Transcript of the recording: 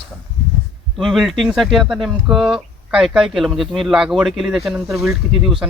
तुम्ही विल्टिंगसाठी आता नेमकं काय काय केलं? म्हणजे तुम्ही लागवड केली, त्याच्यानंतर विल्ट किती दिवसांनी?